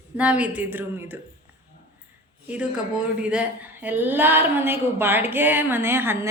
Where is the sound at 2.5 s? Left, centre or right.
Centre.